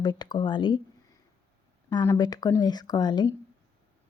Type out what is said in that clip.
నానబెట్టుకోవాలి. నానబెట్టుకొని వేసుకోవాలి.